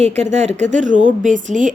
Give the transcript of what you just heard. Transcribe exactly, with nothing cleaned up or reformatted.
Acre தான் இருக்குது. Road பேஸ்லேயே.